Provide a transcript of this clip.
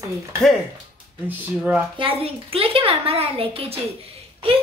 Hey, Nhyira. He has been clicking my mother in the kitchen. If